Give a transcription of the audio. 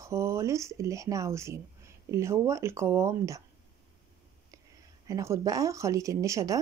خالص اللي إحنا عاوزينه، اللي هو القوام ده. هناخد بقى خليط النشا ده.